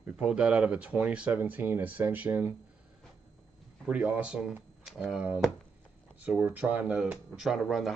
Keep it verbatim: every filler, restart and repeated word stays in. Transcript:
We pulled that out of a twenty seventeen Ascension. Pretty awesome. Um, so we're trying to we're trying to run the